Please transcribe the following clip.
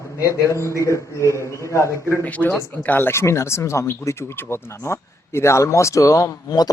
దేవుని దగ్గర నిజంగా దగ్గర నెక్స్ట్ ఇంకా లక్ష్మీ నరసింహస్వామి గుడి చూపించబోతున్నాను. ఇది ఆల్మోస్ట్ మూత.